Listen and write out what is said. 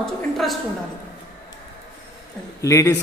Interest ఉండాలి. Ladies.